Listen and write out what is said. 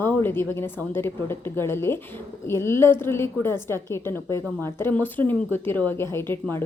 ಒಳ್ಳೆಯದು. ಇವಾಗಿನ ಸೌಂದರ್ಯ ಪ್ರಾಡಕ್ಟ್ಗಳಲ್ಲಿ ಎಲ್ಲದರಲ್ಲಿ ಕೂಡ ಅಷ್ಟೇ ಅಕ್ಕಿ ಹಿಟ್ಟನ್ನು ಉಪಯೋಗ ಮಾಡ್ತಾರೆ. ಮೊಸರು ನಿಮ್ಗೆ ಗೊತ್ತಿರೋ ಹಾಗೆ ಹೈಡ್ರೇಟ್ ಮಾಡುತ್ತೆ.